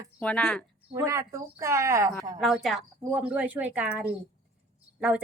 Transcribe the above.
หัวหน้า หัวหน้าตุ๊กค่ะ เราจะร่วมด้วยช่วยกัน เรา